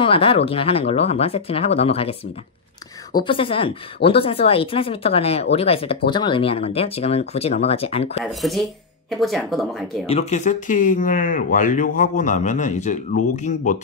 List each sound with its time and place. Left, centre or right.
0.0 s speech: left
3.3 s speech: left
8.2 s speech: centre
10.0 s speech: left